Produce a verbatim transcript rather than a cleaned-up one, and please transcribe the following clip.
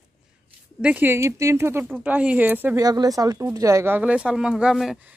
देखिए ये तीन ठो तो टूटा ही है, ऐसे भी अगले साल टूट जाएगा। अगले साल महंगा में।